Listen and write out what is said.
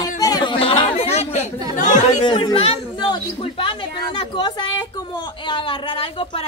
Espérate. No, disculpame, pero una cosa es como agarrar algo para